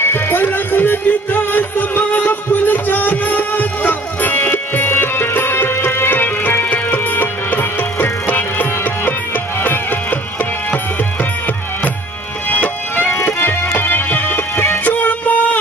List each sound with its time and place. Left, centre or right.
0.0 s music: left
12.4 s music: left
13.1 s music: left
13.7 s music: left